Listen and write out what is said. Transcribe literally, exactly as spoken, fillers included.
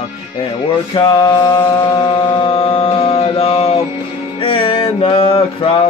And we're caught up in the crowd.